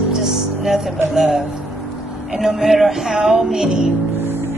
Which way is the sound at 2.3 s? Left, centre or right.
Centre.